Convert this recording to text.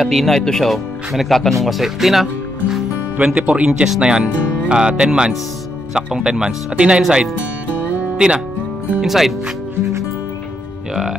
Athena, ito siya oh. May nagtatanong kasi. Athena, 24 inches na yan. 10 months. Saktong 10 months. Athena, inside. Athena, inside. Yeah.